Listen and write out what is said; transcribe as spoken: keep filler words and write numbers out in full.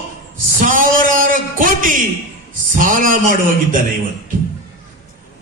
ಸಾವಿರಾರು ಕೋಟಿ ಸಾಲ ಮಾಡಿ ಹೋಗಿದ್ದಾನೆ ಇವತ್ತು.